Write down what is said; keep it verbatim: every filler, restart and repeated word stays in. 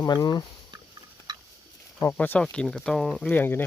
มัน ออกมาซอกกินก็ต้องเลี้ยงอยู่ใน